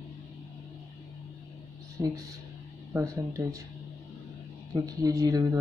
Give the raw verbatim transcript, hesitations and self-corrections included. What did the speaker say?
six percentage, क्योंकि ये zero भी तो।